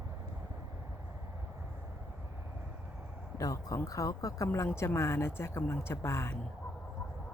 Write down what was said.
ดอกของเขาก็กำลังจะมานะจ๊ะกำลังจะบาน